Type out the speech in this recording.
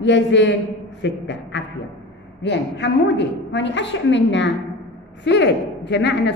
يزن 6. عافية. زين حمودي، هوني ايش عملنا؟ سيد جمعنا.